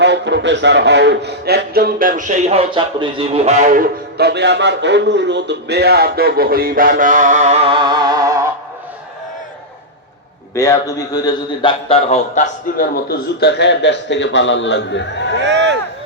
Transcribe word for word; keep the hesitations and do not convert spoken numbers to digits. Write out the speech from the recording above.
হও, প্রফেসর হও, একজন ব্যবসায়ী হও, চাকরিজীবী হও, তবে আমার অনুরোধ, বেয়াদব হইবা না। বেয়াদবি করে যদি ডাক্তার হও, তাসলিমের মতো জুতা খায় দেশ থেকে পালান লাগবে।